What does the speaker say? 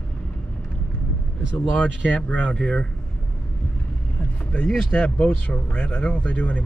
It's a large campground here. They used to have boats for rent. I don't know if they do anymore.